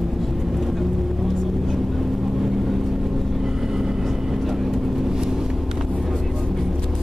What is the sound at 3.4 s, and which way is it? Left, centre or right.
Vehicle, centre.